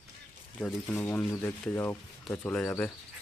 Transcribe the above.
যদি কোনো বন্ধু দেখতে যাও তো চলে যাবে।